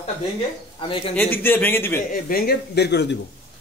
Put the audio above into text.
ভেঙে আমি এখান এদিক দিয়ে ভেঙে দিবেন, ভেঙে বের করে দিব।